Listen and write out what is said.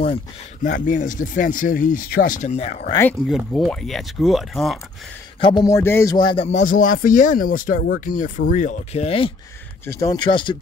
And not being as defensive. He's trusting now, right? Good boy. Yeah, it's good, huh? A couple more days, we'll have that muzzle off of you, and then we'll start working you for real, okay? Just don't trust it.